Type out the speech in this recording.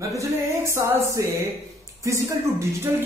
मैं पिछले एक साल से physical to digital.